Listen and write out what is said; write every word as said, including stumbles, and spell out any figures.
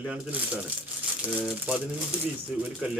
കല്യാണത്തിനെടുത്താണ്. പതിനഞ്ച് പീസ് ഒരു കല്യാണം.